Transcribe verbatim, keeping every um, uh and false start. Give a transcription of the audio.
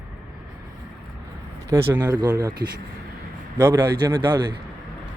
Też Energol jakiś. Dobra, idziemy dalej.